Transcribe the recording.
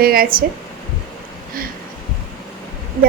গেছে।